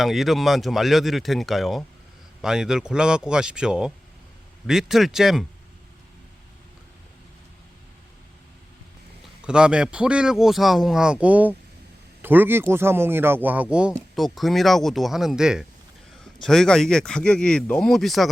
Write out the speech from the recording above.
이름만 좀 알려드릴 테니까요. 많이들 골라갖고 가십시오. 리틀 잼. 그 다음에 프릴고사홍하고 돌기고사몽이라고 하고 또 금이라고도 하는데, 저희가 이게 가격이 너무 비싸.